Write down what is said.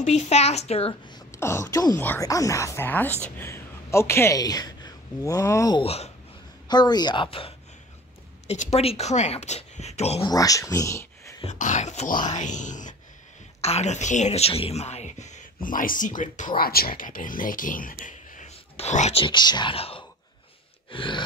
Be faster. Oh, don't worry. I'm not fast. Okay. Whoa. Hurry up. It's pretty cramped. Don't rush me. I'm flying out of here to show you my secret project I've been making. Project Shadow.